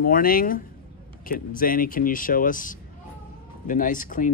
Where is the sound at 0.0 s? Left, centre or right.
Left.